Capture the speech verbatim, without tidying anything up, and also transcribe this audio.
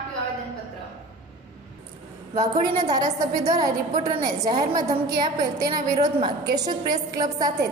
આપ્યું આવેદનપત્ર. વાઘોડિયાના ધારાસભ્ય દ્વારા રિપોર્ટરને જાહેરમાં ધમકી આપેલ તેના વિરોધમાં કેશોદ પ્રેસ ક્લબ સાથે.